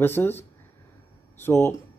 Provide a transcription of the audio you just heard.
Services. So